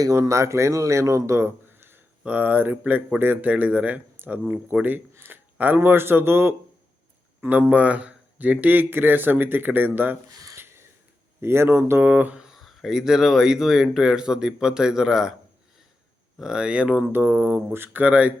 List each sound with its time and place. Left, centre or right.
0.2 s speech: right
2.2 s a man's voice: right
3.5 s a man's voice: right
7.7 s speech: right
10.2 s a sound: right
10.6 s a sound: right
11.3 s speech: right
12.0 s a man's voice: right
12.5 s speech: centre
16.4 s speech: centre
17.1 s speech: right
18.0 s a man's voice: right